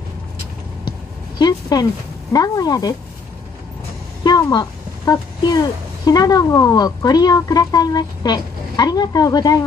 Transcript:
終点名古屋です。今日も特急しなの号をご利用くださいましてありがとうございます。